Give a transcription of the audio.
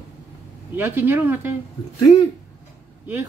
Я тебе не мотаю. Ты? Я их.